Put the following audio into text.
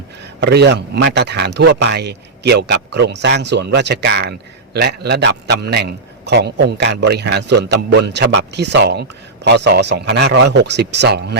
เรื่องมาตรฐานทั่วไปเกี่ยวกับโครงสร้างส่วนราชการ และระดับตำแหน่งขององค์การบริหารส่วนตำบลฉบับที่ 2 พศ 2562